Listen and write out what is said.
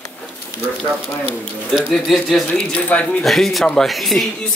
Bro, stop playing with me, bro. He just like me. He talking about You see.